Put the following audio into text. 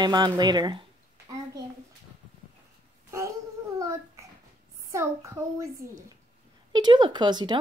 Them on later. Okay. They look so cozy. They do look cozy, don't